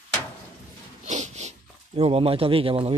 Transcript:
Jó van, majd a vége van a